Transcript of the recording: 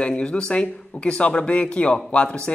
Zerinhos do 100, o que sobra bem aqui, ó, 400.